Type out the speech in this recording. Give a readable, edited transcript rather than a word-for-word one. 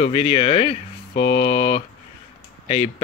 Video for a